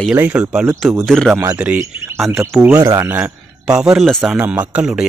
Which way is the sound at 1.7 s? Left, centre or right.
Right.